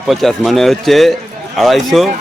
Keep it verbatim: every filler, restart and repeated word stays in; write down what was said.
পঞ্চাশ মানে হচ্ছে আড়াইশো।